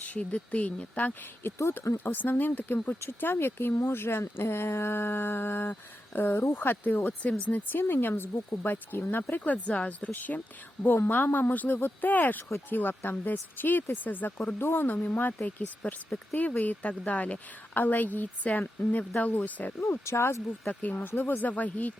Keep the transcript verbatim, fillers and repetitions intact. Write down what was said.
Дитині. Так? І тут основним таким почуттям, який може е- рухати оцим знеціненням з боку батьків, наприклад, заздрощі, бо мама, можливо, теж хотіла б там десь вчитися за кордоном і мати якісь перспективи і так далі, але їй це не вдалося. Ну, час був такий, можливо, завагітніла.